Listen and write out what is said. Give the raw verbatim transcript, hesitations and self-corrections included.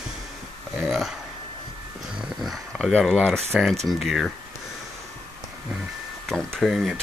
Yeah. I got a lot of phantom gear. Don't pay any attention.